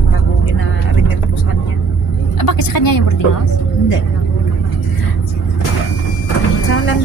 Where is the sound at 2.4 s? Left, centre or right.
Left.